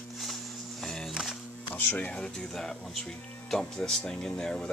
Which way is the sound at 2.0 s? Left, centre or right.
Centre.